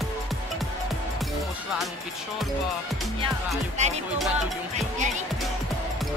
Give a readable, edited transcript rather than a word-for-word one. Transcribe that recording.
Most várunk itt sorba, várjuk, hogy be tudjunk jutni.